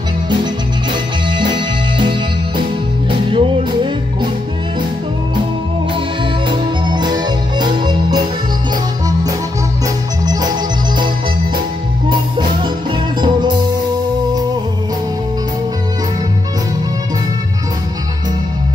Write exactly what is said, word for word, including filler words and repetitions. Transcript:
Y yo le contesto con grandes dolor.